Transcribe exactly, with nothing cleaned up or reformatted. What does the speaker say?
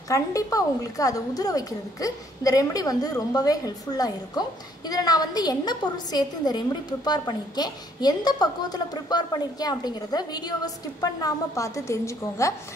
கண்டிப்பாக உங்களுக்கு அதை உதிர வைக்கிறதுக்கு இந்த ரெமெடி வந்து ரொம்பவே ஹெல்ப்ஃபுல்லாக இருக்கும். இதில் நான் வந்து என்ன பொருள் சேர்த்து இந்த ரெமெடி ப்ரிப்பேர் பண்ணியிருக்கேன், எந்த பக்குவத்தில் ப்ரிப்பேர் பண்ணியிருக்கேன் அப்படிங்கிறத வீடியோவை ஸ்கிப் பண்ணாமல் பார்த்து தெரிஞ்சுக்கோங்க.